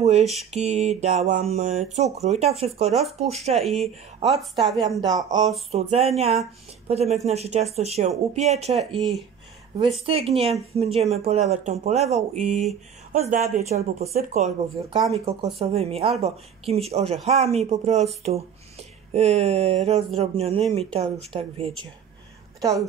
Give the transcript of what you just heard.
Łyżki dałam cukru i to wszystko rozpuszczę i odstawiam do ostudzenia. Potem jak nasze ciasto się upiecze i wystygnie, będziemy polewać tą polewą i ozdabiać albo posypką, albo wiórkami kokosowymi, albo jakimiś orzechami po prostu rozdrobnionymi, to już tak wiecie. Kto już